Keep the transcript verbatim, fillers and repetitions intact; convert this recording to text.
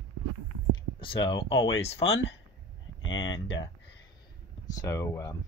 So always fun. And uh, so um,